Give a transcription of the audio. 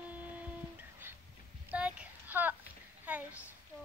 Big hut house.